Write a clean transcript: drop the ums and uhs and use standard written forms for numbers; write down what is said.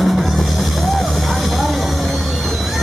Ánimo, ánimo.